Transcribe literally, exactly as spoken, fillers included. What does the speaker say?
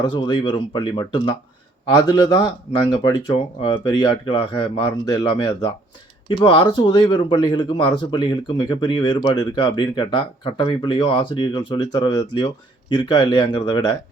அரசு உதவி பெறும் பள்ளி மட்டும்தான். அதில் தான் நாங்கள் படித்தோம். பெரிய ஆட்களாக மாறினது எல்லாமே அதுதான். இப்போ அரசு உதவி பெறும் பள்ளிகளுக்கும் அரசு பள்ளிகளுக்கும் மிகப்பெரிய வேறுபாடு இருக்கா அப்படின்னு கேட்டால், கட்டமைப்புலேயோ ஆசிரியர்கள் சொல்லித்தர விதத்துலையோ இருக்கா இல்லையாங்கிறத விட.